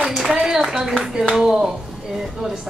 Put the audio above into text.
2回目だったんですけど、どうでした？